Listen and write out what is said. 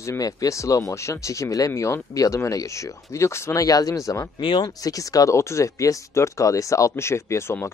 120 FPS slow motion çekim ile Mi 10 bir adım öne geçiyor. Video kısmına geldiğimiz zaman Mi 10 8K'da 30 FPS, 4K'da ise 60 FPS olmak